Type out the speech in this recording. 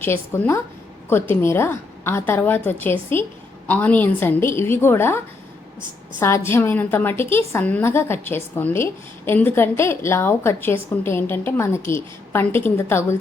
చేసుకున్న కొత్తిమీర, ఆ తర్వాత వచ్చేసి ఆనియన్స్ అండి. ఇవి కూడా సాధ్యమైనంత మటుకి సన్నగా కట్ చేసుకోండి. ఎందుకంటే లావు కట్ చేసుకుంటే ఏంటంటే మనకి పంటి కింద.